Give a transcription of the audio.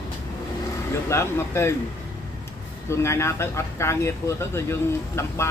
យប់ឡើងមកគេងជួនថ្ងៃណាទៅអត់ការងារធ្វើទៅក៏យើងដាំបាយ។